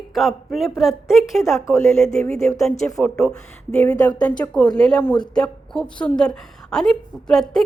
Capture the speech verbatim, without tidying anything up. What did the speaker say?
आपले प्रत्येक हे दाखवलेले देवी देवतांचे फोटो, देवी देवतांच्या कोरलेल्या मूर्त्या खूप सुंदर आणि प्रत्येक.